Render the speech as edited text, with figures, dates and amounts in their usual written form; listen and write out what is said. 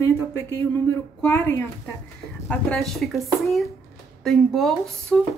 Eu peguei o número 40. Atrás fica assim, tem bolso.